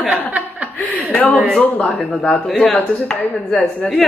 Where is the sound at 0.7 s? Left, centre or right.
Left.